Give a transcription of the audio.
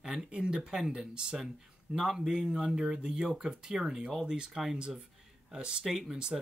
and independence and not being under the yoke of tyranny, all these kinds of statements that